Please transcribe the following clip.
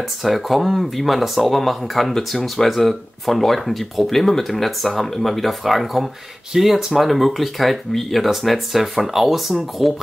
Netzteil kommen, wie man das sauber machen kann, beziehungsweise von Leuten, die Probleme mit dem Netzteil haben, immer wieder Fragen kommen. Hier jetzt mal eine Möglichkeit, wie ihr das Netzteil von außen grob